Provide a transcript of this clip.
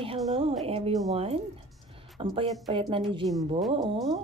Hello everyone! Ang payat-payat na ni Jimbo, oh.